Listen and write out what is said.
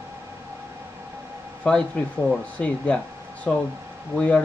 534. See, yeah. So we are